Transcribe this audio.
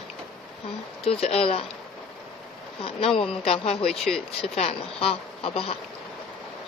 啊，肚子饿了。好，那我们赶快回去吃饭了，哈，好不好？